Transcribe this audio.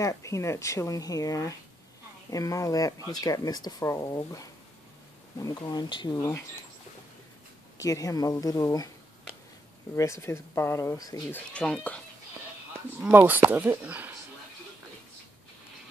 Got Peanut chilling here. In my lap, he's got Mr. Frog. I'm going to get him a little, the rest of his bottle, so he's drunk most of it.